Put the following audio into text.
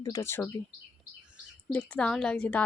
দুটো ছবি দেখতে দারুণ লাগছে।